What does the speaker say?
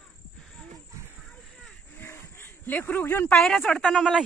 लेकरू घेऊन पायऱ्या चढताना मला.